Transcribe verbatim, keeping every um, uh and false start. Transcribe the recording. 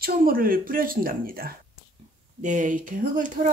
식초물을 뿌려준답니다. 네, 이렇게 흙을 털어.